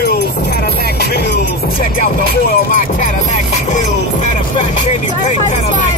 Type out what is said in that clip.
Cadillac bills. Check out the oil my Cadillac spills. Matter of fact, candy paint Cadillac.